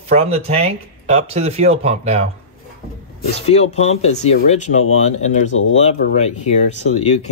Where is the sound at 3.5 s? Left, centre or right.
Left.